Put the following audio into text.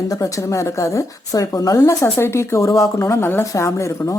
எந்த பிரச்சனையுமே இருக்காது. ஸோ இப்போ நல்ல சொசைட்டிக்கு உருவாக்கணும்னா நல்ல ஃபேமிலி இருக்கணும்.